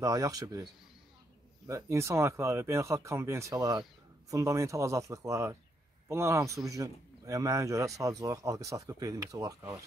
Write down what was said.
Daha yaxşı bilir. Və insan haqları, beynəlxalq konvensiyalar, fundamental azadlıqlar, bunlar hamısı bu gün, yəni mənə görə sadəcə olaraq alqı-satqı predmeti olaraq qalır.